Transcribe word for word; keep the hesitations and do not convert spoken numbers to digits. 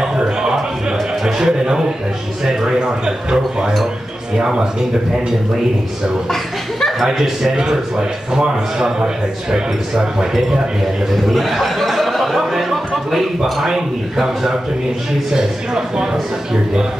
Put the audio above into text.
Her a coffee, but I should have known because she said right on her profile, yeah, I'm an independent lady, so I just said to her, it's like, come on, it's not like I expect you to suck my dick at the end of the day. Well, then the lady behind me comes up to me and she says, I'll suck your dick.